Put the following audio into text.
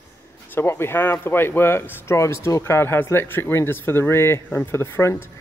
So what we have, the way it works, driver's door card has electric windows for the rear and for the front.